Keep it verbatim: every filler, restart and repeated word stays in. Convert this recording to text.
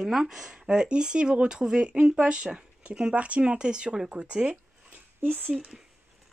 Les mains. Euh, ici, vous retrouvez une poche qui est compartimentée sur le côté. Ici,